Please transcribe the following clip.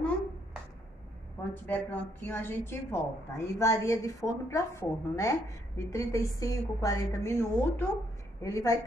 Quando tiver prontinho, a gente volta. E varia de forno para forno, né? De 35, 40 minutos, ele vai.